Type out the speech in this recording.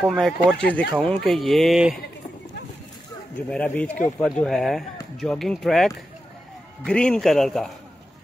को मैं एक और चीज़ दिखाऊं कि ये जुमेरा बीच के ऊपर जो है jogging track green colour का।